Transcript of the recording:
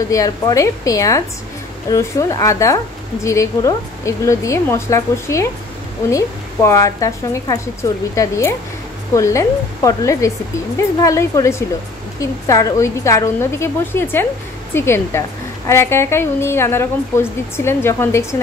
দেওয়ার পরে পেঁয়াজ, রসুন, আদা, জিরে গুঁড়ো এগুলো দিয়ে মশলা কষিয়ে উনি তার সঙ্গে খাসির চর্বিটা দিয়ে করলেন পটলের রেসিপি। বেশ ভালোই করেছিল, কিন্তু তার ওই দিকে আর অন্যদিকে বসিয়েছেন চিকেনটা। আর একা একাই উনি নানা রকম পোজ দিচ্ছিলেন, যখন দেখছেন।